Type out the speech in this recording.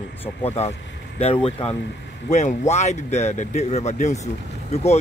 Support us that we can go and wide the River Densu, because.